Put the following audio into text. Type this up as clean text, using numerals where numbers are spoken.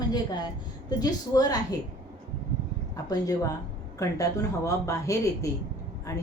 म्हणजे काय, तर जे स्वर आहेत, आपण जेव्हा कंठातून हवा बाहेर येते आणि